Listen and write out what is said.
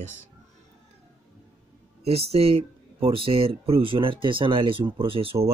Este, por ser producción artesanal, es un proceso.